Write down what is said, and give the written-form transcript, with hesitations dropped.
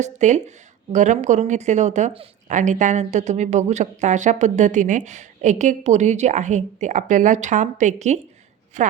तेल गरम करून घेतलेलं होतं आणि त्यानंतर तुम्ही बघू शकता अशा पद्धतीने एक एक पुरी जी आहे ते आपल्याला छानपैकी फ्राय.